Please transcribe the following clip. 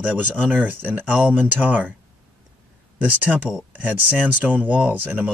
that was unearthed in Al-Mintar. This temple had sandstone walls and a